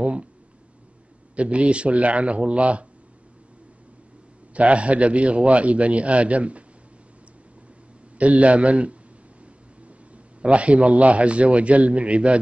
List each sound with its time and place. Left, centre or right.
0.0 s a sound: right
1.3 s a man's voice: right
4.6 s a man's voice: right
8.2 s a man's voice: right